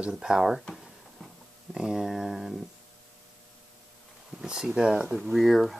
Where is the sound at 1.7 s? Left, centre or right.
Centre.